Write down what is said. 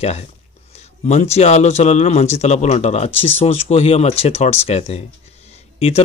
क्या है? మంచి ఆలోచనలను మంచి తలపులు అంటారు. अच्छी सोच को ही हम अच्छे थॉट्स कहते हैं. ఇతరుల.